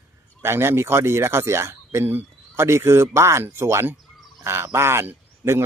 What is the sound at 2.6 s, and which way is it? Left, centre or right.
Speech, right.